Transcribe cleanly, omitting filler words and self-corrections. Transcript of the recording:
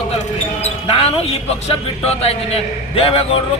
ತಲುಪಲಿ. ನಾನು ಈ ಪಕ್ಷ ಬಿಟ್ಟು ಹೋಗ್ತಾ ಇದ್ದೀನಿ. ದೇವೇಗೌಡರು.